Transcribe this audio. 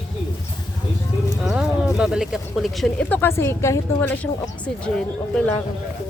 Ah, babalik ako collection. Ito kasi kahit na wala siyang oxygen, okay lang.